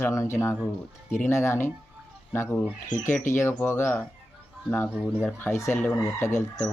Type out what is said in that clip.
నుంచి నాకు తిరిగినా కానీ నాకు టికెట్ ఇవ్వకపోగా నాకు నీ దగ్గర పైసలు లేవు, నువ్వు ఎట్లా గెలుస్తావు?